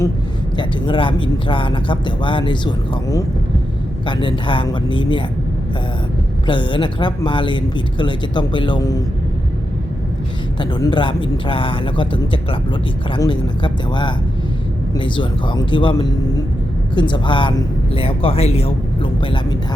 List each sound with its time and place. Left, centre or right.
0.5 s speech: centre
6.5 s speech: left
10.6 s speech: centre